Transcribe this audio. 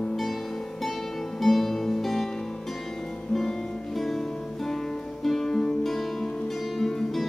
(no speech)